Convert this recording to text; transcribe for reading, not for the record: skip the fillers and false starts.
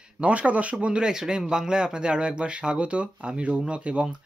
নমস্কার দর্শক বন্ধুরা, এক্সট্রা টাইম বাংলায় আপনাদের আরও একবার স্বাগত। আমি রৌনক এবং